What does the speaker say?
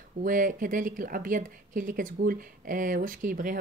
وكذلك الأبيض كاين اللي كتقول واش كيبغيها.